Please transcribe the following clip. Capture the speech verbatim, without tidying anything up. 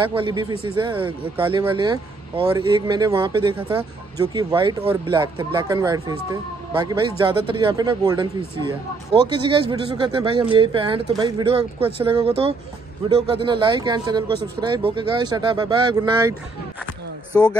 वाली भी फिशेज है, काले वाले हैं, और एक मैंने वहाँ पे देखा था जो कि वाइट और ब्लैक थे, black and white fish थे। बाकी भाई ज़्यादातर यहाँ पे ना गोल्डन फिश ही है। ओके जी गाइस, वीडियो शुरू करते हैं भाई हम यहीं पे एंड। तो भाई वीडियो आपको अच्छा लगा होगा तो वीडियो कर देना like and channel को subscribe. Okay guys, tata bye bye, good night. So.